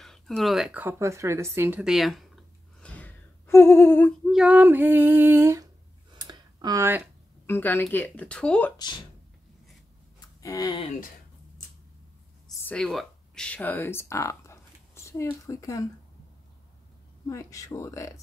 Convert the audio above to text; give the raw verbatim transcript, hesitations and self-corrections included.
Look at all that copper through the center there. Oh, yummy. I am going to get the torch and see what shows up. See if we can make sure that's